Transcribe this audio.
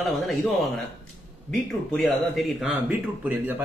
வந்து நான் இதுவும் வாங்கினேன், பீட்ரூட் பொரியல். அதான் தேடி இருக்கான் பீட்ரூட் பொரியல். இதை.